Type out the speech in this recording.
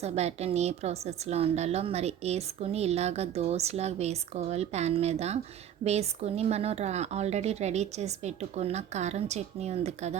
బ్యాటర్ని ఏ ప్రాసెస్లో ఉండాలో మరి వేసుకుని ఇలాగ దోశలాగా వేసుకోవాలి. ప్యాన్ మీద వేసుకుని మనం ఆల్రెడీ రెడీ చేసి పెట్టుకున్న కారం చట్నీ ఉంది కదా.